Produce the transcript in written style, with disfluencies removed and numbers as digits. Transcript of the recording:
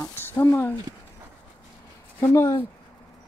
Come on. Come on.